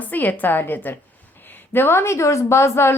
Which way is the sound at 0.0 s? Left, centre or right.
Left.